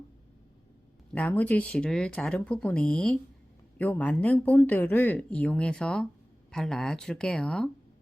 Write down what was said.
나머지 실을 자른 부분에 요 만능 본드를 이용해서 발라 줄게요.